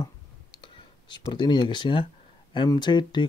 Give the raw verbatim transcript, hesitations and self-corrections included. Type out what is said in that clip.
Seperti ini ya guys ya, M C D.